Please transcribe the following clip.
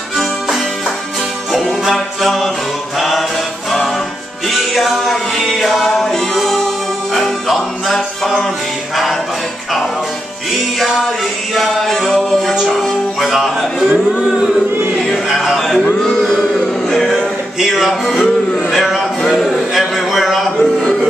Old MacDonald had a farm, E-I-E-I-O. And on that farm he had a cow, E-I-E-I-O. Your turn. With a here and a there, here a there a everywhere a.